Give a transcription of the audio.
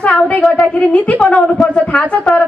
आउँदै गर्दाखेरि नीति बनाउनु पर्छ थाहा छ, तर।